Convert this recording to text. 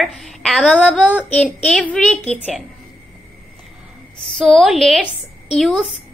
Available in every kitchen. So let's use.